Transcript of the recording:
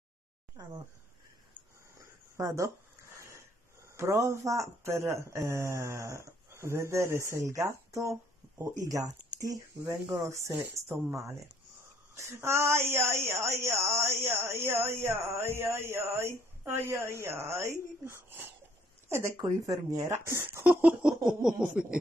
Allora, vado. Prova per vedere se il gatto o i gatti vengono se sto male. Ai ai ai ai ai ai ai ai ai ai ai ai. Ed ecco l'infermiera.